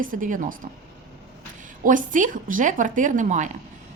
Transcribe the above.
490. Ось цих вже квартир немає.